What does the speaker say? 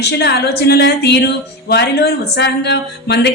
మనుషుల ఆలోచనల తీరు, వారిలోని ఉత్సాహంగా.